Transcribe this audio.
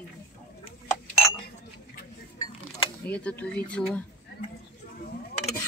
Я тут увидела.